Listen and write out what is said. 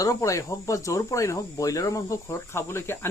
পৰাই হওক বা য'ৰ পৰাই নহওক, ব্ৰইলাৰৰ মাংস ঘৰত খাবলৈকে।